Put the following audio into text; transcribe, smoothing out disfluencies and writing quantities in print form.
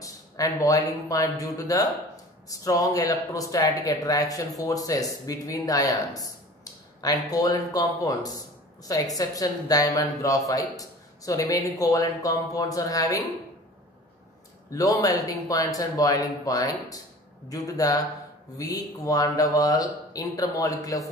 and boiling point due to the strong electrostatic attraction forces between the ions. And covalent compounds, so exception diamond, graphite. So remaining covalent compounds are having low melting points and boiling point due to the weak van der Waals intermolecular.